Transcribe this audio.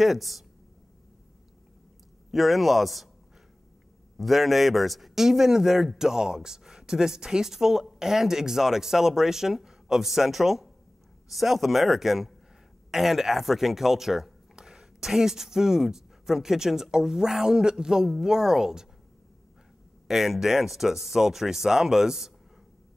Kids, your in-laws, their neighbors, even their dogs, to this tasteful and exotic celebration of Central, South American, and African culture. Taste foods from kitchens around the world and dance to sultry sambas.